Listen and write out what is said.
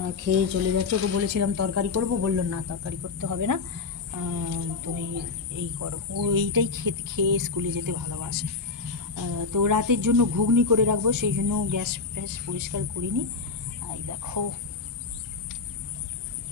খেয়ে চলে যাচ্ছে। ওকে বলেছিলাম তরকারি করবো, বললো না তরকারি করতে হবে না, তুমি এই করো। ও এইটাই খেয়ে স্কুলে যেতে ভালোবাসে। তো রাতের জন্য ঘুগনি করে রাখবো, সেই জন্য গ্যাস ফ্যাস পরিষ্কার করিনি। এই দেখো।